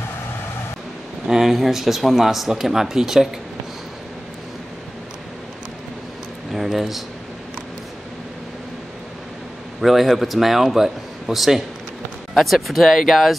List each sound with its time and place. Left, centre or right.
1.2 s speech: centre
6.5 s a sound: centre
9.8 s speech: centre